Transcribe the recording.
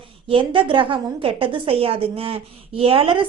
எந்த கிரகமும் கெட்டது செய்யாதுங்க. ஏழரை.